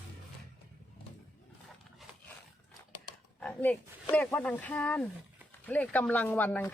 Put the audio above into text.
เลขวันอังคาร เลขกำลังวันอัง